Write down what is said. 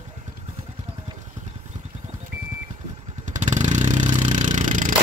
(no speech)